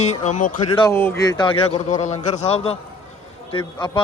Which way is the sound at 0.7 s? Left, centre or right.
Centre.